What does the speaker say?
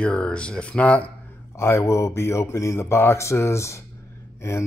Yours. If not, I will be opening the boxes and